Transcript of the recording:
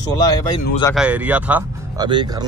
16 है भाई, नूजा का एरिया था। अभी घर।